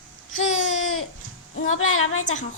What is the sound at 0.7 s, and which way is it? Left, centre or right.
Speech, left.